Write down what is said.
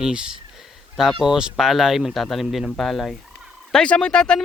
Mais. Tapos palay, magtatanim din ng palay. Tay, saan magtatanim?